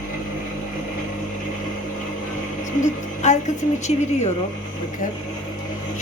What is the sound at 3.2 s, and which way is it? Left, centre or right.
Speech, left.